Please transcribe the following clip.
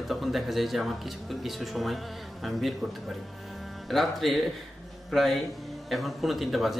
তখন দেখা যায় যে আমার কিছু কিছু সময় আমি বের করতে পারি। রাত্রে প্রায় এখন 2:45 বাজে।